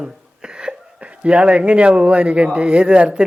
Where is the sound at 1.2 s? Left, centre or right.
Right.